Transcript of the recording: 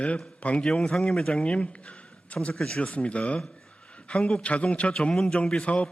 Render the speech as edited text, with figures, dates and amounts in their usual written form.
방기용 상임회장님 참석해 주셨습니다. 한국자동차 전문정비 사업